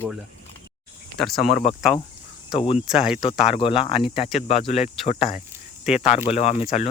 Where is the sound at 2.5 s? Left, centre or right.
Centre.